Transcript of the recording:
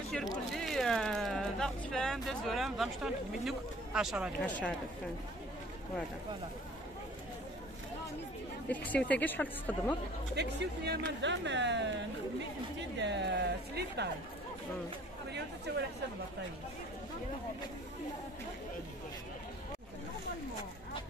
Irkelli, d aɣezfan, d azuran, d amecṭuḥ, nxeddem-iten akk 10000. 10000, voilà. Voilà. I teksiwt-agi acḥal tesxedmeḍ? Taksiwt-nni a madame, nxeddem-itent-id s les tailles. Kul yiwet ad tawi ɛla ḥsab la taille.